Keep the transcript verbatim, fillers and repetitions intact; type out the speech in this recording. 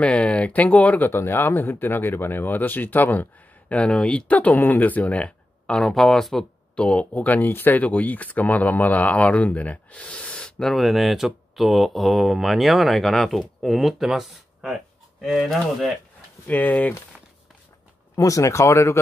雨、天候悪かったんで、雨降ってなければね、私多分、あの、行ったと思うんですよね。あの、パワースポット、他に行きたいとこいくつかまだまだあるんでね。なのでね、ちょっと、間に合わないかなと思ってます。はい。えー、なので、えー、もしね、買われる方、